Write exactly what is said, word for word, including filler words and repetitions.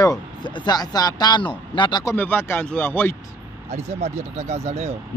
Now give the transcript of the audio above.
Leo saa saa tano na atakuwa amevaa kanzu ya white. Alisema ati atatangaza leo.